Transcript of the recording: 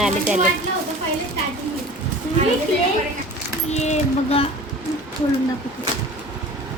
आले त्याला. वाटलं होतं पहिले स्टार्टिंग. ये बघा, खोलून दाखवतो.